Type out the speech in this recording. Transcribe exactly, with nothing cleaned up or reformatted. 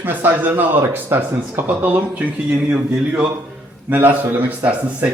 Mesajlarını alarak isterseniz kapatalım. Çünkü yeni yıl geliyor. Neler söylemek istersiniz?